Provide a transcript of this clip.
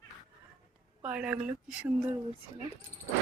পায়রাগুলো কি সুন্দর উড়ছে না?